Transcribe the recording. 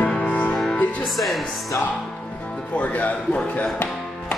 He's just saying stop. The poor guy, the poor cat.